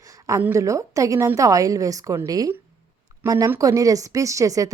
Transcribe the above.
అందులో తగినంత ఆయిల్ వేసుకోండి. మనం కొన్ని రెసిపీస్ చేసే.